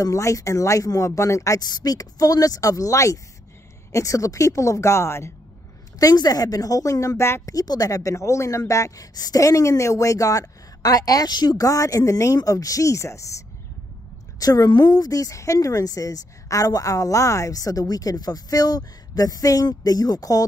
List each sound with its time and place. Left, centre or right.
0.0 s speech: left
1.6 s a woman's voice: left
5.9 s speech: left
7.5 s speech: left
14.4 s speech: left